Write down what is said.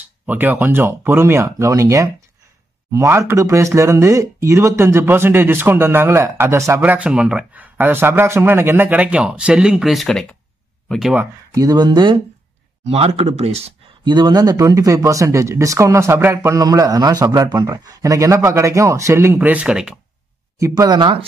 ஓகேவா? கொஞ்சம் பொறுமையாக கவனிங்க. மார்க்கெட் ப்ரைஸ்லேருந்து 25% டிஸ்கவுண்ட் தந்தாங்களே, அதை சப்ராக்ஷன் பண்ணுறேன். அதை சப்ராக்ஷன் பண்ணால் எனக்கு என்ன கிடைக்கும்? செல்லிங் ப்ரைஸ் கிடைக்கும். ஓகேவா? இது வந்து மார்க்கெட் ப்ரைஸ், இது வந்து அந்த 25% டிஸ்கவுண்ட்னா சப்ராக்ட் பண்ணணும்ல, அதனால சப்ராக்ட் பண்ணுறேன். எனக்கு என்னப்பா கிடைக்கும்? செல்லிங் ப்ரைஸ் கிடைக்கும். இப்போ தான் நான்